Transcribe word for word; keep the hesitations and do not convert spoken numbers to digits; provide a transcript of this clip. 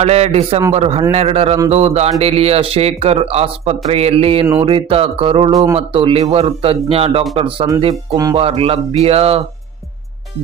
ನಾಳೆ ಡಿಸೆಂಬರ್ ಹನ್ನೆರಡರಂದು ದಾಂಡೇಲಿಯ ಶೇಖರ್ ಆಸ್ಪತ್ರೆಯಲ್ಲಿ ನುರಿತ ಕರುಳು ಮತ್ತು ಲಿವರ್ ತಜ್ಞ ಡಾಕ್ಟರ್ ಸಂದೀಪ್ ಕುಂಬಾರ್ ಲಭ್ಯ.